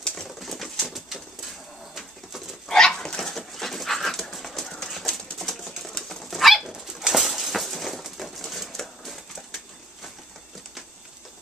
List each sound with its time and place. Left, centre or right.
0.0 s pigeon: centre
0.4 s pigeon: centre
2.7 s dog: centre